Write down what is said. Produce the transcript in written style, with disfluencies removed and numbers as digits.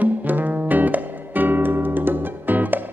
(no speech)